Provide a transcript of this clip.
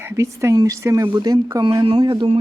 Відстань між цими будинками, ну, я думаю,